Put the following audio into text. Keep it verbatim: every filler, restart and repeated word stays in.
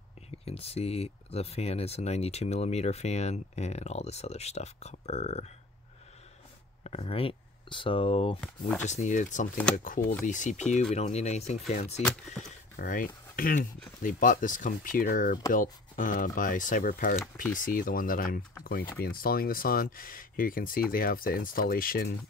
You can see the fan is a ninety-two millimeter fan and all this other stuff, cover. All right, so we just needed something to cool the C P U. We don't need anything fancy. All right, they bought this computer built uh, by CyberPower P C, the one that I'm going to be installing this on. Here you can see they have the installation.